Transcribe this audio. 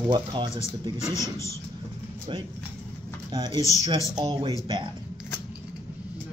What causes the biggest issues, right? Is stress always bad?